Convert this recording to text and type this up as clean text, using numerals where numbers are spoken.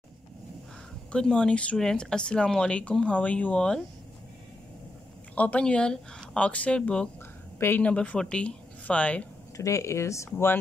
Good morning students. Assalamu alaikum. How are you all? Open your Oxford book, page number 45. Today is 1.